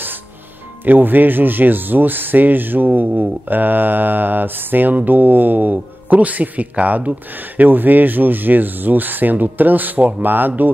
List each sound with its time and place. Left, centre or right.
0.8 s speech: right